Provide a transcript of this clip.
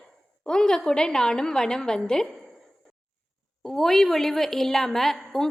உங்கள் கூட நானும் வனம் வந்து ஓய்வொழிவு இல்லாமல்.